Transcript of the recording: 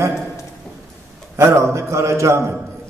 Herhalde Karacaahmet'te.